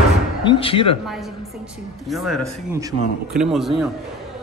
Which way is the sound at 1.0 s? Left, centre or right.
Centre.